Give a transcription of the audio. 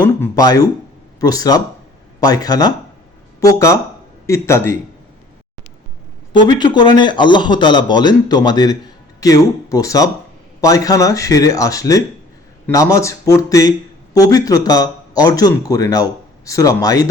বায়ু, প্রস্রাব, পায়খানা, পোকা ইত্যাদি। পবিত্র কোরআনে আল্লাহ তাআলা বলেন, তোমাদের কেউ প্রস্রাব পায়খানা সেরে আসলে নামাজ পড়তে পবিত্রতা অর্জন করে নাও। সূরা মাইদা।